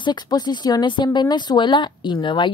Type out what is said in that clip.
Exposiciones en Venezuela y Nueva